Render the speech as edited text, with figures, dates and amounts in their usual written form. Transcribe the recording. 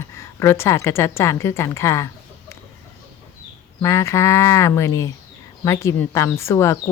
รสชาติก็จัดจ้านคือกันค่ะ มาค่ะ มื้อนี้มากินตำซั่ว